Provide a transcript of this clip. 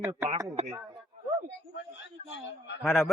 મારા.